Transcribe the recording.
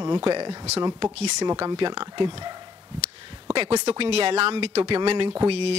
Comunque sono pochissimo campionati. Ok, questo quindi è l'ambito più o meno in cui